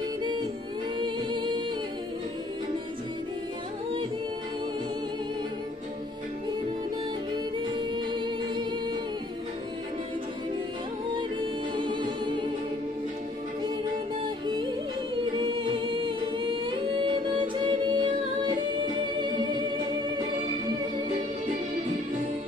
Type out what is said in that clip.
रे नजरिया रे, फिर नहीं रे नजरिया रे, फिर नहीं रे नजरिया रे।